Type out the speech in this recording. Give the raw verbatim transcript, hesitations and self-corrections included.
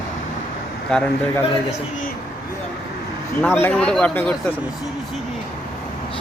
কারেন্টের কাজ হয়ে গেছে। না, আপনাকে উঠে আপনাকে উঠতেছে না।